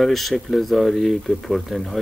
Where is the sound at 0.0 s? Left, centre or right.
Centre.